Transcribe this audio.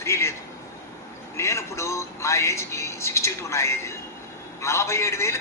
లేదు. నేను ఇప్పుడు నా ఏజ్కి 62, నా ఏజ్ 47,000.